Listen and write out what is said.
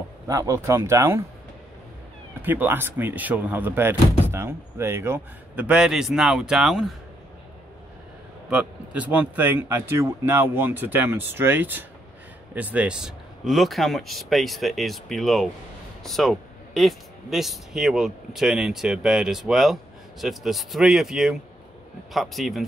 That will come down. People ask me to show them how the bed comes down. There you go. The bed is now down. But there's one thing I do now want to demonstrate is this. Look how much space there is below. So if this here will turn into a bed as well. So if there's three of you, perhaps even